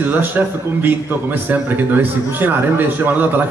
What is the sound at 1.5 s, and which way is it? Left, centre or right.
A man's voice, right.